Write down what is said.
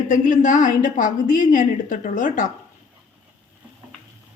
എടുത്തെങ്കിലും ദാ അതിന്റെ പകുതിയെ ഞാൻ എടുത്തിട്ടുള്ളൂ കേട്ടോ.